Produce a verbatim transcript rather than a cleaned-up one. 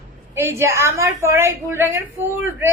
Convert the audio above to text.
এই যে আমার পরাই গুলরঙের ফুল ড্রেস।